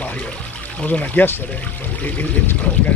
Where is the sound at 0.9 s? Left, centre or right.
Left.